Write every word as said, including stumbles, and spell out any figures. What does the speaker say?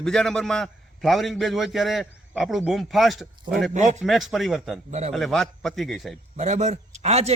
બીજા નંબરમાં flowering base હોય ત્યારે આપણું બોમ ફાસ્ટ અને ક્રોપ મેક્સ પરિવર્તન. બરાબર. એટલે વાત પતી ગઈ સાહેબ. બરાબર, આ છે.